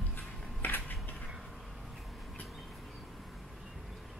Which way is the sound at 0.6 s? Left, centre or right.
Left.